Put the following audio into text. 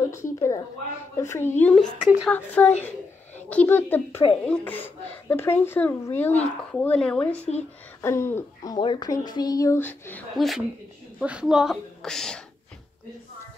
Keep it up. And for you, Mr. Top 5, keep up the pranks. The pranks are really cool, and I want to see more prank videos with locks.